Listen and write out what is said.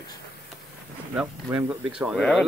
No, we haven't got the big sign. We haven't.